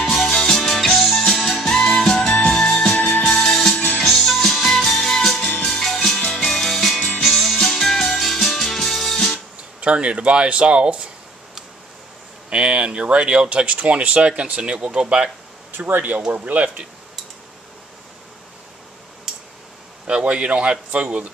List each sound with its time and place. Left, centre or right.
0.0 s music: centre; by 2.5 s left
2.5 s music: centre
9.8 s speech: right
12.4 s speech: right
15.7 s speech: right
20.1 s speech: right